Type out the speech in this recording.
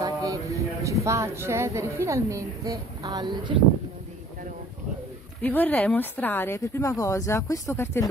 Che ci fa accedere finalmente al giardino dei Tarocchi. Vi vorrei mostrare per prima cosa questo cartellone.